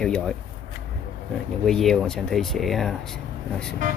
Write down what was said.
Theo dõi những video mà Santi sẽ.